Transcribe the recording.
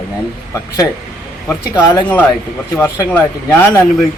ഞാൻ പക്ഷേ കുറച്ച് കാലങ്ങളായിട്ട്, കുറച്ച് വർഷങ്ങളായിട്ട് ഞാൻ.